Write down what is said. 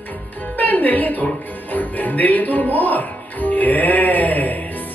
Bend a little or bend a little more. Yes.